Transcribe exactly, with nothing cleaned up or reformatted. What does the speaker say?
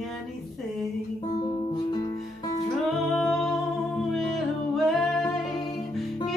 Anything. Throw it away.